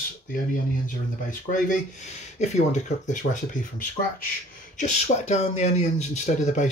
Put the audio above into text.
The only onions are in the base gravy. If you want to cook this recipe from scratch, just sweat down the onions instead of the base.